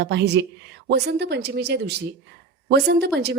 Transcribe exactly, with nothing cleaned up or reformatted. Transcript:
पाहिजे. वसंत पंचमीच्या दिवशी वसंत पंचमी.